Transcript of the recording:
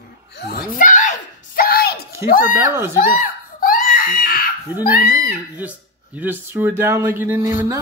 Signed! Signed! Kieffer Bellows, you got. You didn't even know. You just threw it down like you didn't even know.